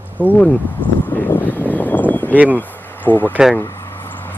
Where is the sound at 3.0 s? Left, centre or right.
Left.